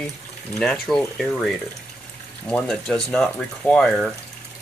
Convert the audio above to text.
Natural aerator, one that does not require